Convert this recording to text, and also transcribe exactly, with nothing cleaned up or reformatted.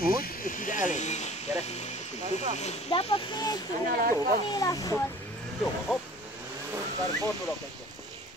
Úgy, és ide elé. Gyere. De apa fél Jó van. Fél akkor. Jó, hopp. Már fordulok egyet.